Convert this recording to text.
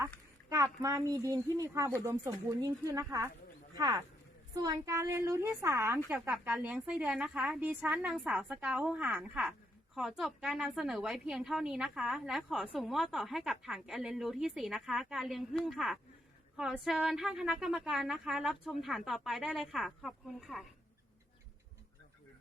กลับมามีดินที่มีความอุดมสมบูรณ์ยิ่งขึ้นนะคะค่ะ ส่วนการเรียนรู้ที่ 3 เกี่ยวกับการเลี้ยงไส้เดือนนะคะ ดิฉันนางสาวสกาวโหหานค่ะ ขอจบการนำเสนอไว้เพียงเท่านี้นะคะ และขอส่งมอบต่อให้กับฐานการเรียนรู้ที่ 4 นะคะ การเลี้ยงผึ้งค่ะ ขอเชิญท่านคณะกรรมการนะคะ รับชมฐานต่อไปได้เลยค่ะ ขอบคุณค่ะ